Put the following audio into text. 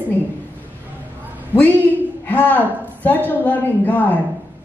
Listening. We have such a loving God.